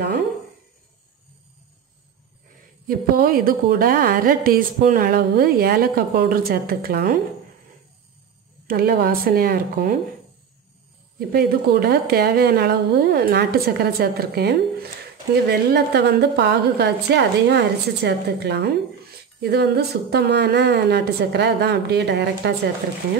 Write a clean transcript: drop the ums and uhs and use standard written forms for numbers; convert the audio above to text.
இப்போது இது கூட அரை டீஸ்பூன் அளவு ஏலக்காய் பவுட்ரு சேர்த்துக்கலாம். நல்ல வாசனையாக இருக்கும். இப்போ இது கூட தேவையான அளவு நாட்டு சர்க்கரை சேர்த்துருக்கேன். இங்கே வெல்லத்தை வந்து பாகு காய்ச்சி அதையும் அரைச்சி சேர்த்துக்கலாம். இது வந்து சுத்தமான நாட்டு சர்க்கரை, அதான் அப்படியே டைரெக்டாக சேர்த்துருக்கேன்.